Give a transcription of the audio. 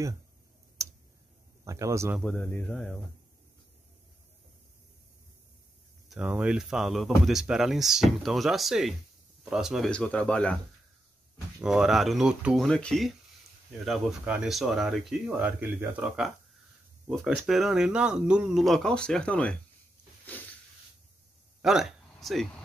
Aquelas lâmpadas ali já ela. Então ele falou pra poder esperar lá em cima. Então já sei. Próxima vez que eu trabalhar no horário noturno aqui, eu já vou ficar nesse horário aqui, o horário que ele vier trocar. Vou ficar esperando ele no local certo, não é? É, não é? Isso aí.